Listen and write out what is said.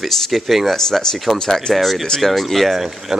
If it's skipping, that's your contact area that's going, yeah. And